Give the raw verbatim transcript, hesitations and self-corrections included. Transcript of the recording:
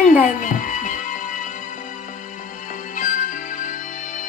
ഉണ്ടായിരുന്നു.